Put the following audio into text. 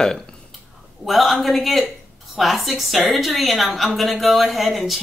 Well, I'm gonna get plastic surgery and I'm gonna go ahead and